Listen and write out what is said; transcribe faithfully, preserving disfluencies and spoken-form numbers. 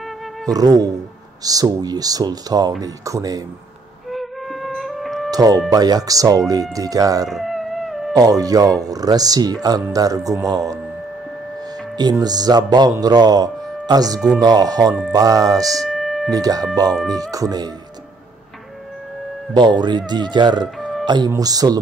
رو سوی سلطانی کنیم. تا به یک سال دیگر آیا رسی اندر گمان، این زبان را از گناهان بس نگهبانی کنید. بار دیگر ای مسلمان.